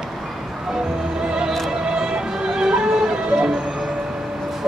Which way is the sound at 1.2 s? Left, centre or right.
Centre.